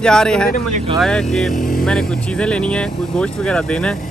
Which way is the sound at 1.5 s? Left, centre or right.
Left.